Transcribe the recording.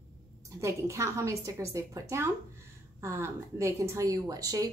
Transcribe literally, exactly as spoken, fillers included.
They can count how many stickers they've put down. Um, they can tell you what shape.